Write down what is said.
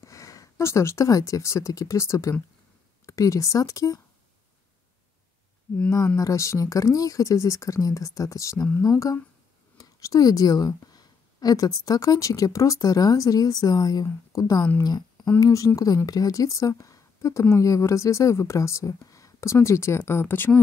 Ну что ж, давайте все-таки приступим к пересадке на наращивание корней, хотя здесь корней достаточно много. Что я делаю? Этот стаканчик я просто разрезаю. Куда он мне? Он мне уже никуда не пригодится, поэтому я его разрезаю и выбрасываю. Посмотрите, почему